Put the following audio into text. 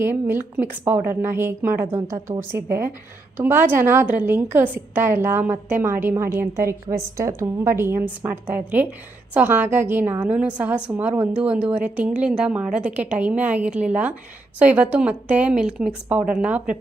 Milk mix ಪೌಡರ್ನ ಹೇಗೆ ಮಾಡೋದು ಅಂತ ತೋರಿಸಿದ್ದೆ. ತುಂಬ ಜನ ಅದರ ಲಿಂಕ್ ಸಿಗ್ತಾ ಇಲ್ಲ, ಮತ್ತೆ ಮಾಡಿ ಮಾಡಿ ಅಂತ ರಿಕ್ವೆಸ್ಟ್ ತುಂಬ DMs ಮಾಡ್ತಾಯಿದ್ರಿ. ಸೊ ಹಾಗಾಗಿ ನಾನು ಸಹ ಸುಮಾರು 1-1.5 ತಿಂಗಳಿಂದ ಮಾಡೋದಕ್ಕೆ ಟೈಮೇ ಆಗಿರಲಿಲ್ಲ. ಸೊ ಇವತ್ತು ಮತ್ತೆ ಮಿಲ್ಕ್ ಮಿಕ್ಸ್ ಪೌಡರ್ನ.